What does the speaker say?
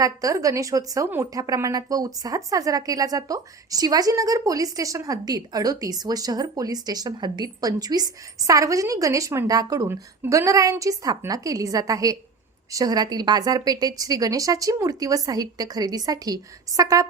तर गणेशोत्सव मोठ्या प्रमाणात व उत्साहात साजरा केला जातो. शिवाजीनगर पोलीस स्टेशन हद्दीत 38 व शहर पोलीस स्टेशन हद्दीत 25 सार्वजनिक गणेश मंडळाकडून गणरायांची स्थापना केली जात आहे. शहरातील बाजारपेठेत श्री गणेशाची मूर्ती व साहित्य खरेदीसाठी सकाळ.